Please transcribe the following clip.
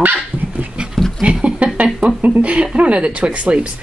I don't know that Twix sleeps.